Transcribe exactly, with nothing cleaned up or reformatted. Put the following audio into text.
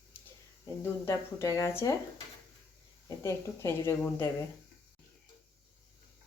দুধটা ফুটে গেছে, এতে একটু খেজুরের গুড় দেবে।